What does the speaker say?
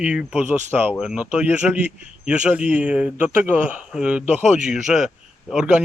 I pozostałe. No to jeżeli do tego dochodzi, że